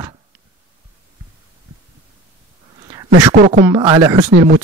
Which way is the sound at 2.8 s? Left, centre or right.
Centre.